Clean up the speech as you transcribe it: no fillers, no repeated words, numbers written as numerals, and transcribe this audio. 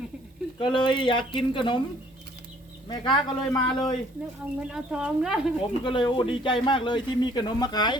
ก็เลยอยากกินขนม แม่ค้าก็เลยมาเลย นึกเอาเงินเอาทองนะ ผมก็เลยโอ้ดีใจมากเลยที่มีขนมมาขาย